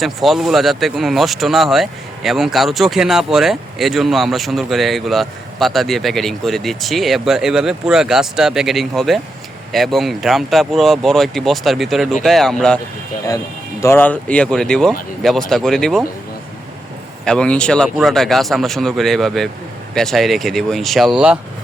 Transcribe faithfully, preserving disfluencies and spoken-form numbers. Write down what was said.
ফলগুলা যাতে কোনো নষ্ট না হয় এবং কারো চোখে না পড়ে, এজন্য আমরা সুন্দর করে এগুলা পাতা দিয়ে প্যাকেটিং করে দিচ্ছি। এবার এভাবে পুরো গাছটা প্যাকেটিং হবে এবং ড্রামটা পুরো বড় একটি বস্তার ভিতরে ঢুকায় আমরা ধরার ইয়ে করে দিব, ব্যবস্থা করে দিব এবং ইনশাল্লাহ পুরাটা গাছ আমরা সুন্দর করে এভাবে পেঁচায় রেখে দিব ইনশাল্লাহ।